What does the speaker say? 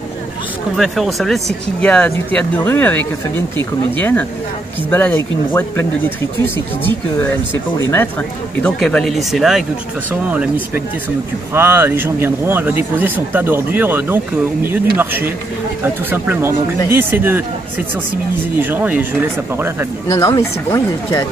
Ce qu'on va faire au Sablettes, c'est qu'il y a du théâtre de rue avec Fabienne qui est comédienne, qui se balade avec une brouette pleine de détritus et qui dit qu'elle ne sait pas où les mettre, et donc elle va les laisser là et que de toute façon la municipalité s'en occupera, les gens viendront, elle va déposer son tas d'ordures donc au milieu du marché, tout simplement. Donc l'idée c'est de sensibiliser les gens et je laisse la parole à Fabienne. Non, non, mais c'est bon, tu as